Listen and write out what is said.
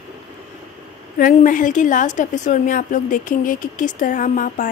रंग महल की last episode में आप लोग देखेंगे कि किस तरह माँ।